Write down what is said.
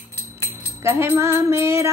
कहे माँ मेरा।